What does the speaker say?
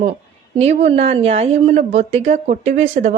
నీవు నా న్యాయమును బొత్తిగా కొట్టివేసెదవా?